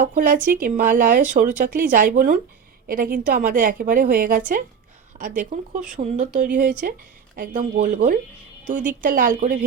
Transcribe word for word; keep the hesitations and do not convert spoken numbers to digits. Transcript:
খোলাচি কিংবা লাউয়ের সরু চাকলি যাই বলুন, এটা কিন্তু আমাদের একেবারে হয়ে গেছে। আর দেখুন খুব সুন্দর তৈরি হয়েছে, একদম গোল গোল, দুই দিকটা লাল করে।